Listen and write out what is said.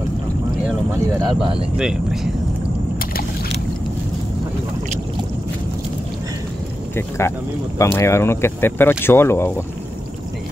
Era lo más liberal, vale. Sí, hombre. Vamos a llevar uno que esté pero cholo, agua. Sí.